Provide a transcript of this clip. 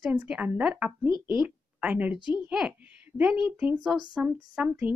के अंदर अपनी एक एनर्जी है। When he thinks of something.